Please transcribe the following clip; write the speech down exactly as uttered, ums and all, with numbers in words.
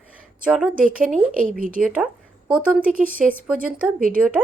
চলো দেখে নিই এই ভিডিওটা প্রথম থেকে শেষ পর্যন্ত ভিডিওটা।